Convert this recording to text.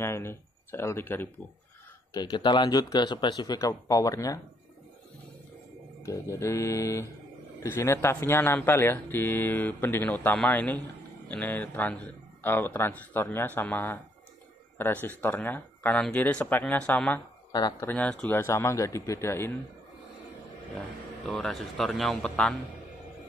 Ini CL3000. Oke, kita lanjut ke spesifik powernya. Oke, jadi di sini TAF-nya nempel ya di pendingin utama ini. Ini transistornya sama resistornya. Kanan kiri speknya sama, karakternya juga sama, nggak dibedain ya. Tuh resistornya umpetan.